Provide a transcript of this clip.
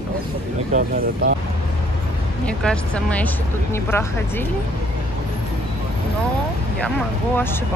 Նկարները տան։ Мне кажется, мы еще тут не проходили, но я могу ошибаться.